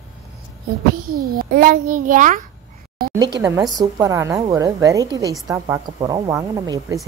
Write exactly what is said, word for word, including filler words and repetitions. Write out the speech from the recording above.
இன்றைக்கி நம்ம சூப்பரான ஒரு வெரைட்டி ரைஸ் தான் பார்க்க போகிறோம். வாங்க நம்ம எப்படி